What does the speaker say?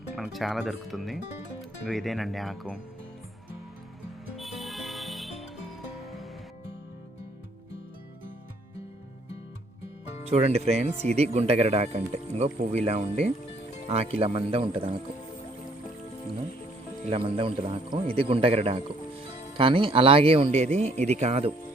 మనకు చాలా దొరుకుతుంది. ఇదేనండి ఆకు. చూడండి ఫ్రెండ్స్, ఇది గుంటగరడాకు అంటే. ఇంకో పువ్వు ఇలా ఉండి ఆకు ఇలా మందం ఉంటుంది. ఆకు ఇలా మందం ఉంటుంది ఆకు. ఇది గుంటగరడాకు. కానీ అలాగే ఉండేది ఇది కాదు.